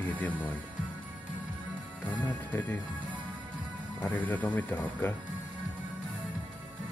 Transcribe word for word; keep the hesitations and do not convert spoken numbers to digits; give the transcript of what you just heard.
Hier dir mal. Dann hätte ich, war ich wieder da mit der Hacker.